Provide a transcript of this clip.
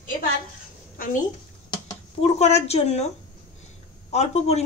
এবার আমি পুর করার জন্য অল্প পরিমাণ।